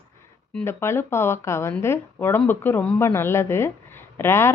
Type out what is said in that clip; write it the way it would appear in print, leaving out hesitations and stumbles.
இந்த பழு பாவக்காய் வந்து உடம்புக்கு ரொம்ப நல்லது. ரேர்.